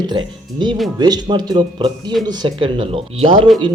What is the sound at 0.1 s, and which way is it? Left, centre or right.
Speech, centre.